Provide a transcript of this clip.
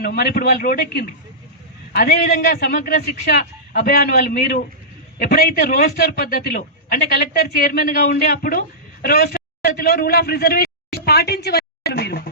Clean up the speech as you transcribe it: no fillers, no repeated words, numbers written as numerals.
మరి ఇప్పుడు వాళ్ళు రోడ్డెక్కిండ్రు. అదేవిధంగా సమగ్ర శిక్ష అభియాన్ వాళ్ళు మీరు ఎప్పుడైతే రోస్టర్ పద్ధతిలో, అంటే కలెక్టర్ చైర్మన్ గా ఉండే అప్పుడు రోస్టర్ పద్ధతిలో rule of reservation పాటించి మీరు.